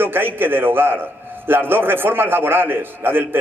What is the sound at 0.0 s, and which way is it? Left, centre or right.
A man's voice, right.